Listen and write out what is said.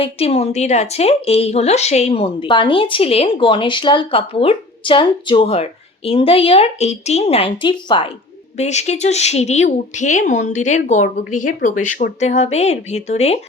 একটি মন্দির আছে, এই হলো সেই মন্দির। বানিয়েছিলেন Ganeshlal Kapoor Chand Johar in the year 1895। বেশ কিছু সিঁড়ি উঠে মন্দিরের গর্ভগৃহে প্রবেশ করতে হবে। এর ভেতরে।